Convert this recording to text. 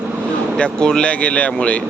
त्या कोरल्या गेल्यामुळे.